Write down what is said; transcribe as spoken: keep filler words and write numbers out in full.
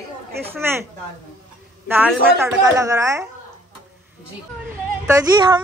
किसमें? दाल में तड़का लग रहा है। तो जी हम।